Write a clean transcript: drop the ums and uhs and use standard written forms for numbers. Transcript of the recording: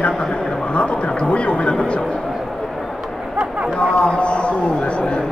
だったんですけども、あの後っていうのはどういう思いだったんでしょう。いや、そうですね。